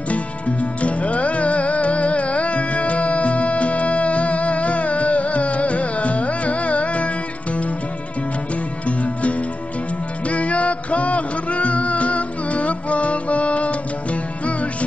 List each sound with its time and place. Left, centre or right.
0.1 s music: left
8.8 s music: left